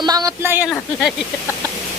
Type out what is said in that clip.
Umangat na yan, nanay.